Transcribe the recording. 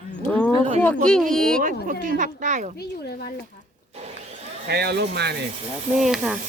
อ๋อคั่วกลิ้งอีก คั่วกลิ้งภาคใต้เหรอ ใครเอาร่มมานี่ นี่ค่ะ